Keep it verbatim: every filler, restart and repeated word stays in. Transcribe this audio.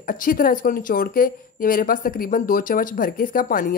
अच्छी तरह इसको निचोड़ के ये मेरे पास तकरीबन दो चम्मच भर के इसका पानी।